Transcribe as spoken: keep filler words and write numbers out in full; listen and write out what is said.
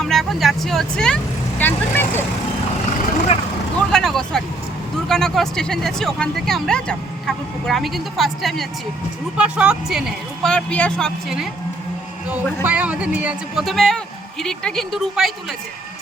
আমরা এখন যাচ্ছি হচ্ছে ক্যান্টনমেন্টে, দুর্গানগর, সরি দুর্গানগর স্টেশন যাচ্ছি। ওখান থেকে আমরা যাব ঠাকুরপুকুর। আমি কিন্তু ফার্স্ট টাইম যাচ্ছি। রূপা সব চেনে, রূপা পিয়া সব চেনে, তো রূপাই আমাদের নিয়ে যাচ্ছে। প্রথমে হিড়িকটা কিন্তু রূপাই তুলেছে।